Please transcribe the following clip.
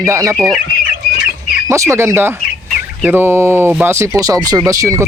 Na po, mas maganda. Pero base po sa obserbasyon ko.